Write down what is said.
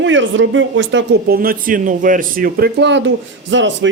Тому я розробив ось таку повноцінну версію прикладу. Зараз ви